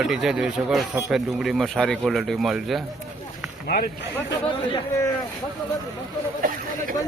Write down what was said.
છે, જોઈ શકો, સફેદ ડુંગળીમાં સારી ક્વોલિટી માલ છે.